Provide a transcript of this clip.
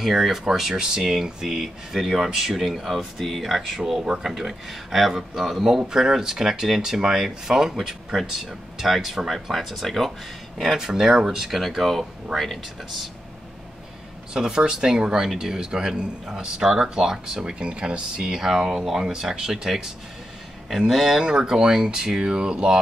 Here, of course, you're seeing the video I'm shooting of the actual work I'm doing. I have the mobile printer that's connected into my phone, which prints tags for my plants as I go. And from there, we're just going to go right into this. So the first thing we're going to do is go ahead and start our clock so we can kind of see how long this actually takes. And then we're going to log